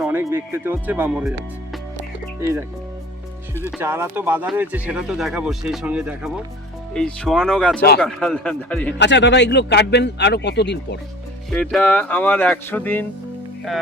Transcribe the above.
অনেক বেগ পেতে হচ্ছে বা মরে যাচ্ছে। এই দেখেন, শুধু চারা তো বাঁধা রয়েছে সেটা তো দেখাবো, সেই সঙ্গে দেখাবো এই সোয়ানো গাছেও কাঁঠাল দাঁড়িয়ে। আচ্ছা দাদা, এগুলো কাটবেন আরো কতদিন পর? এটা আমার 100 দিন।